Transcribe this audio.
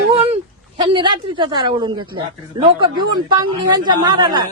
भिवून ह्यांनी रात्रीच्या तारा ओढून घेतल्या. लोक भिवून पांगली ह्यांच्या माराला.